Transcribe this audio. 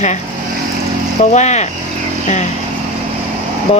ค่ะ เพราะว่า